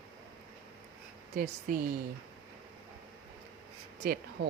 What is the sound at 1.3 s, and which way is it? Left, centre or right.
Speech, right.